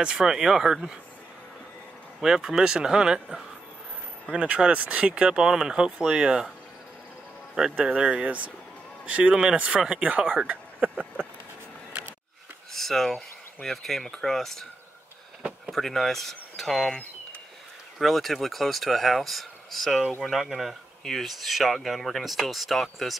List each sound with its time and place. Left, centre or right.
0.0 s speech: centre
2.1 s speech: centre; by 5.3 s right
5.3 s speech: centre
7.7 s speech: right
12.7 s speech: centre
15.7 s speech: centre
17.9 s speech: centre